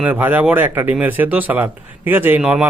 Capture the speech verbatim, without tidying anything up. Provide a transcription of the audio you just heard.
ভাজা বড়, একটা ডিমের সেদ্ধ, স্যালাড, ঠিক আছে? এই নর্মাল।